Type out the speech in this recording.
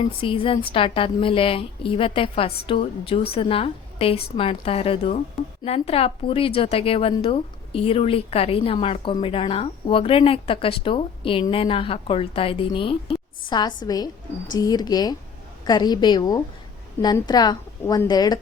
Season start ಆದಮೇಲೆ ಇವತ್ತೇ first ಜ್ಯೂಸನ್ನ taste ಮಾಡ್ತಾ ಇರೋದು. ನಂತರ ಪೂರಿ ಜೊತೆಗೆ ಒಂದು ಈರುಳ್ಳಿ ಕರಿನ ಮಾಡ್ಕೊಂಬಿಡೋಣ. ಒಗ್ಗರಣೆಗೆ ತಕ್ಕಷ್ಟು ಎಣ್ಣೆನ ಹಾಕ್ಕೊಳ್ತಾ ಇದ್ದೀನಿ. ಸಾಸಿವೆ, ಜೀರಿಗೆ, ಕರಿಬೇವು, ನಂತರ ಒಂದೆರಡು.